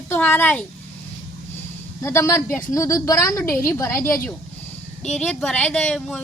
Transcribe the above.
તો હારાય. ને તમારે ભેંસનું દૂધ ભરાવે તો ડેરી ભરાઈ દેજો. ડેરી જ ભરાઈ દે.